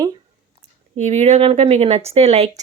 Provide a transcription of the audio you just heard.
ఈ వీడియో కనుక మీకు నచ్చితే లైక్.